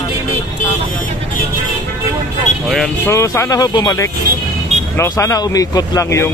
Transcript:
O yan. So sana ho bumalik. No, sana umikot lang yung